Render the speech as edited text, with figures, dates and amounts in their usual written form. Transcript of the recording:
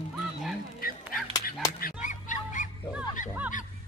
Ja, das ist auch.